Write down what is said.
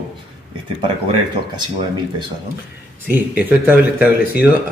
para cobrar estos casi 9.000 pesos, ¿no? Sí, esto está establecido.